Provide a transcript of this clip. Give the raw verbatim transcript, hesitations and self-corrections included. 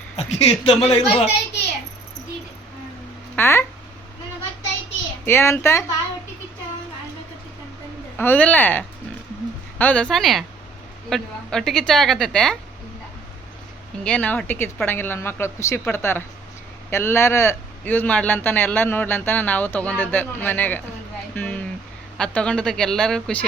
ಆಕಿ ದಮ್ಮಲ ಇಲ್ವಾ? ಗೊತ್ತೈತಿ. ಹಾಂ. ನನಗೆ ಗೊತ್ತೈತಿ. ಏನಂತ? ಬಾಳ ಹೊಟ್ಟೆ ಕಿಚ್ಚ ಅನ್ಬೇಕತ್ತಂತಂದು. ಹೌದಿಲ್ಲ? ಹ್ಮ್. ಹೌದಾ ಸಾನಿಯಾ? ಹೊಟ್ಟೆ ಕಿಚ್ಚ ಆಗತೈತೆ. ಹಿಂಗೆ ನಾವು ಹೊಟ್ಟೆ ಕಿಚ್ಚ ಪಡಂಗಿಲ್ಲ, ನನ್ನ ಮಕ್ಳು ಖುಷಿ ಪಡ್ತಾರೆ. ಎಲ್ಲರೂ ಯೂಸ್ ಮಾಡ್ಲಂತಾನೆ, ಎಲ್ಲರೂ ನೋಡ್ಲಂತಾನೆ ನಾವು ತೊಗೊಂಡಿದ್ದೆ ಮನ್ಯಾಗ. ಹ್ಞೂ, ಅದು ತೊಗೊಂಡಿದ್ದಕ್ಕೆ ಎಲ್ಲರೂ ಖುಷಿ.